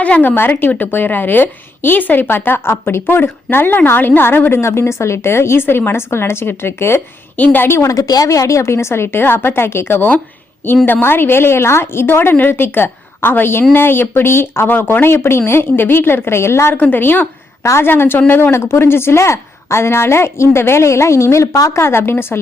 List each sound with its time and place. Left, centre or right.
0.0 s a woman's voice: left
7.3 s a woman's voice: left
7.9 s a woman's voice: left
16.7 s a woman's voice: left
21.8 s a woman's voice: left